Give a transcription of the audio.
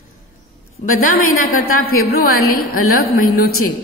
બધા મહિના કરતાં ફેબ્રુઆરી અલગ મહિનો છે.